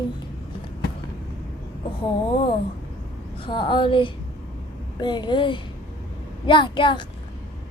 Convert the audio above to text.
โอ้โห ขอเอาเลย เบรกเลย ยากยาก